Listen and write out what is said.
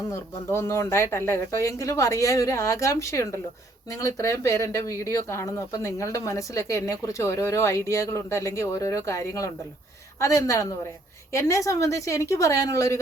നിർബന്ധമൊന്നും ഉണ്ടായിട്ടല്ല കേട്ടോ, എങ്കിലും അറിയാൻ ഒരു ആകാംക്ഷയുണ്ടല്ലോ. നിങ്ങൾ ഇത്രയും പേരെന്റെ വീഡിയോ കാണുന്നു, അപ്പം നിങ്ങളുടെ മനസ്സിലൊക്കെ എന്നെക്കുറിച്ച് ഓരോരോ ഐഡിയകളുണ്ട്, അല്ലെങ്കിൽ ഓരോരോ കാര്യങ്ങളുണ്ടല്ലോ. അതെന്താണെന്ന് പറയാം. എന്നെ സംബന്ധിച്ച് എനിക്ക് പറയാനുള്ളൊരു